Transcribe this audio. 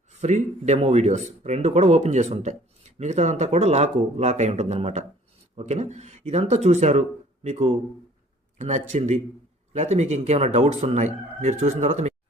Free demo videos రెండు కూడా open చేసి ఉంటాయి. మిగతాదంతా కూడా లాక్ అయి ఉంటుంది అనమాట. ఓకేనా? ఇదంతా చూశారు, మీకు నచ్చింది, లేకపోతే మీకు ఇంకేమైనా డౌట్స్ ఉన్నాయి, మీరు చూసిన తర్వాత.